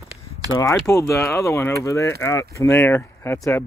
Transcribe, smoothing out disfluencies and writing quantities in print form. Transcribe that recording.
So I pulled the other one over there out from there. That's that.